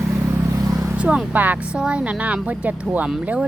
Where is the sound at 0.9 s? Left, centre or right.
Centre.